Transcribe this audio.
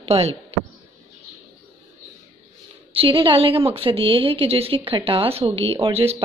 Pulp. चीनी डालने का मकसद ये है कि जो इसकी खटास होगी और जो।